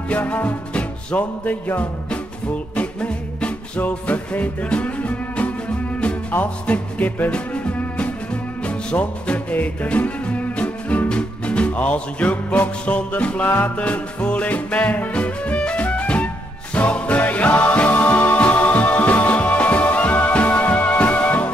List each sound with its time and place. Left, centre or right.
0.1 s music: left
2.7 s music: left